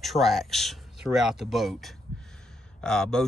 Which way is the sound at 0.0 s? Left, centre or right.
Centre.